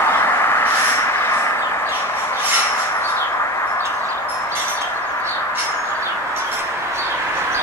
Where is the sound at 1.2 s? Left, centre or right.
Left.